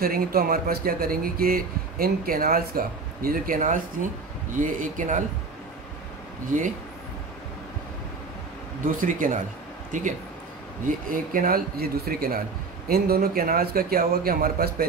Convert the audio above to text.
करेंगी तो हमारे पास क्या करेंगी कि इन कैनाल्स का, ये जो कैनाल्स थी, ये एक कैनाल, ये दूसरी कैनाल, ठीक है, ये एक कैनाल, ये दूसरी कैनाल, इन दोनों कैनाल्स का क्या हुआ कि हमारे पास।